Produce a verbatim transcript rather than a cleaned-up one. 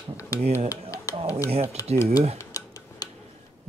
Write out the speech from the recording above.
We, uh, all we have to do.